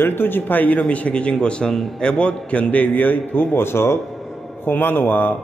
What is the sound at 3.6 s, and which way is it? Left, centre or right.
Speech, left.